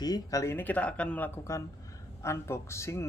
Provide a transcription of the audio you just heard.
Kali ini kita akan melakukan unboxing.